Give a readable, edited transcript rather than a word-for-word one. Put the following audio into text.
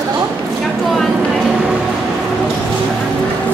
Các cô ăn đây.